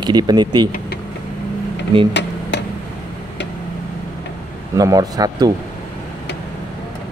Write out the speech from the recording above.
Kiri peniti. Ini nomor 1.